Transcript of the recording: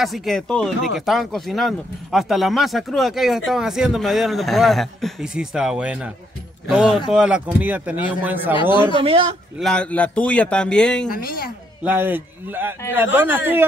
Casi que de todo, desde que estaban cocinando, hasta la masa cruda que ellos estaban haciendo me dieron de probar. Y sí estaba buena. Toda la comida tenía un buen sabor. ¿La comida? La tuya también. La mía. La dona tuya.